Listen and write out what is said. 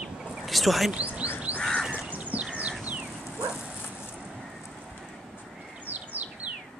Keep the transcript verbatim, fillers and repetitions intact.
Gehst du heim?